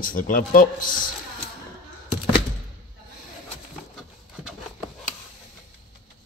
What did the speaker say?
Into the glove box.